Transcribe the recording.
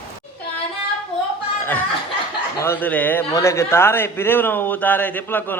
ಮೊದಲೇ ಮೊಲೆಗೆ ತಾರೆ ಪಿರೇವು ನಾವು ತಾರೆ ದೆಪ್ಪಲಕ್ಕೋ.